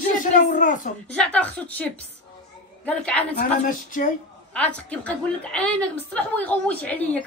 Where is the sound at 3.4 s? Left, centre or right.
Left.